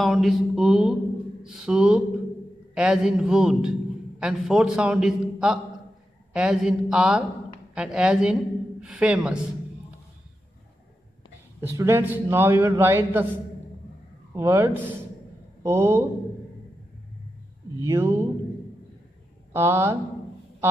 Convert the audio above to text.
Sound is U, soup, as in wood, and fourth sound is A, as in R and as in famous. The students, now we will write the words O, U, R,